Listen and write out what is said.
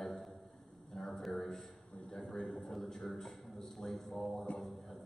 In our parish. We decorated for the church. It was late fall, early.